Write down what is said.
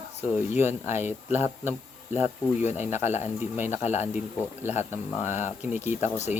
So yun ay lahat po yun ay nakalaan din, may nakalaan din po lahat ng mga kinikita ko sa